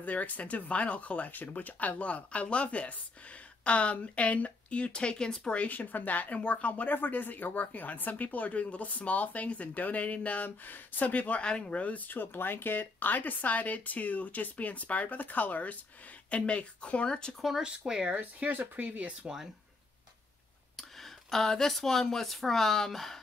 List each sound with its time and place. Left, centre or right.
0.0 s speech: left; by 5.5 s centre
5.5 s speech: left
5.8 s speech: left
12.1 s speech: left
16.3 s speech: left
17.4 s speech: centre
18.1 s speech: right
20.7 s speech: centre